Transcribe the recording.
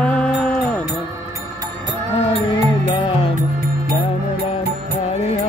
Rama, Hare Rama, Rama Rama, Hare.